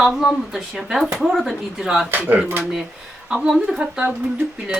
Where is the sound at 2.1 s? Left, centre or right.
Right.